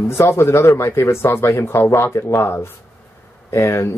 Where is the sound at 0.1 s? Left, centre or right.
Left.